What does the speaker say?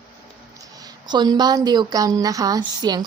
คนบ้านเดียวกันนะคะ เสียง